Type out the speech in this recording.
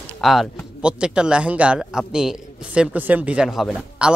আর প্রত্যেকটা লেহেঙ্গার আপনি same to same design হবে না, আলাদা।